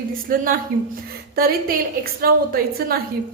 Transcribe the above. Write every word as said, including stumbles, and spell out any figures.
दिसलं नाही तरी तेल एक्स्ट्रा ओतायचं नाही.